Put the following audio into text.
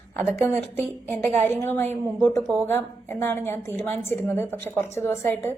അതൊക്കെ നിർത്തി എൻ്റെ കാര്യങ്ങളുമായി മുമ്പോട്ട് പോകാം എന്നാണ് ഞാൻ തീരുമാനിച്ചിരുന്നത്. പക്ഷെ കുറച്ച് ദിവസമായിട്ട്